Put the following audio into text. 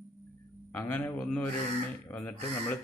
അങ്ങനെ 1 വരെ എണ്ണി വന്നിട്ട് നമ്മൾ.